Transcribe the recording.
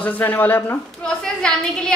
Process रहने वाला है अपना। प्रोसेस जानने के लिए।